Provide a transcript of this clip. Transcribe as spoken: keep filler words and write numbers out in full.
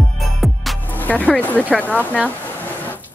Gotta rinse the truck off now.